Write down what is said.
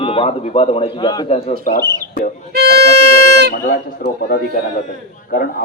वाद विवाद होण्याचे जास्त चान्सेस असतात. अर्थातच या ठिकाणी मंडळाचे सर्व पदाधिकाऱ्यांना जातात, कारण.